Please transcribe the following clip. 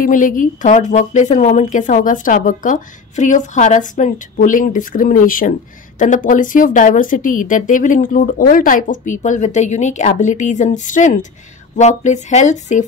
मिलेगी। Third, work place environment कैसा होगा स्टारबक का, free of harassment, bullying, discrimination. Then the policy of diversity, that they will include all type of people with the unique abilities and strength. Workplace health, safety.